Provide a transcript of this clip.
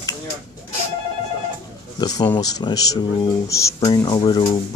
The foam was flashed to spring orbital.